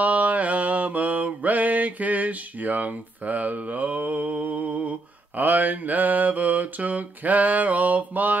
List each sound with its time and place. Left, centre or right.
0.0 s mantra: right